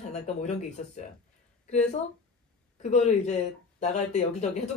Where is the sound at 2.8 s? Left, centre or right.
Left.